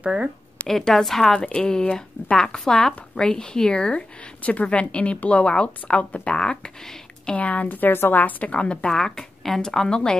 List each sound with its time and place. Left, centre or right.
0.0 s speech: right
0.7 s a woman's voice: centre
1.5 s a woman's voice: centre
7.3 s a woman's voice: left
8.2 s a woman's voice: left
8.9 s a woman's voice: centre